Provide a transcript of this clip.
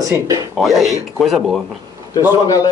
Assim, olha aí, que coisa boa. Novamente.